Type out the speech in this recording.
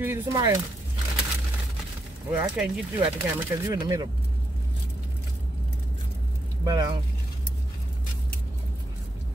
You either, Samaya. Well, I can't get you at the camera because you're in the middle. But.